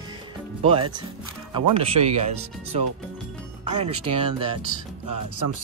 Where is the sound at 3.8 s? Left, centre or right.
Centre.